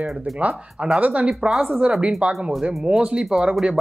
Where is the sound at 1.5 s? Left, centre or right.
Centre.